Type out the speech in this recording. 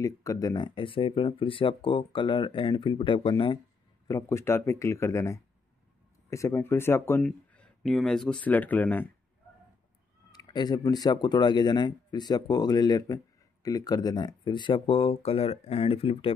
Click कर देना है। ऐसे ही फिर से आपको colour and fill पे टैप करना है, फिर आपको स्टार पे क्लिक कर देना है। ऐसे फिर से आपको न्यू इमेज को सिलेक्ट कर लेना है। ऐसे फिर से आपको थोड़ा आगे जाना है, फिर से आपको अगले लेयर पे क्लिक कर देना है, फिर से आपको colour and fill पे टैप।